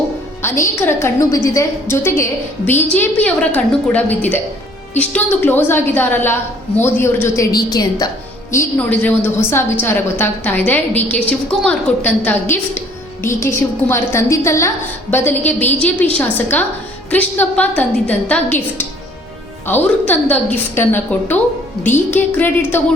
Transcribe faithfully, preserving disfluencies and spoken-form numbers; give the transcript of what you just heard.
ಅನೇಕರ ಕಣ್ಣು ಬಿದ್ದಿದೆ, ಜೊತೆಗೆ ಬಿಜೆಪಿಯವರ ಕಣ್ಣು ಕೂಡ ಬಿದ್ದಿದೆ. ಇಷ್ಟೊಂದು ಕ್ಲೋಸ್ ಆಗಿದಾರಲ್ಲ ಮೋದಿಯವರ ಜೊತೆ ಡಿ ಕೆ ಅಂತ. ಈಗ ನೋಡಿದ್ರೆ ಒಂದು ಹೊಸ ವಿಚಾರ ಗೊತ್ತಾಗ್ತಾ ಇದೆ. ಡಿ ಕೆ ಶಿವಕುಮಾರ್ ಕೊಟ್ಟಂತ gift D K Shivakumar ತಂದಿದ್ದಲ್ಲ, ಬದಲಿಗೆ ಬಿಜೆಪಿ ಶಾಸಕ ಕೃಷ್ಣಪ್ಪ ತಂದಿದ್ದಂತ ಗಿಫ್ಟ್. ಅವ್ರು ತಂದ ಗಿಫ್ಟ್ ಅನ್ನ ಕೊಟ್ಟು D K credit ತಗೊಂಡು.